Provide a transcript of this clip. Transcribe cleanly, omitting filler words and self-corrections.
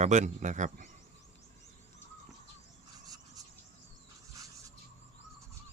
เบิลนะครับ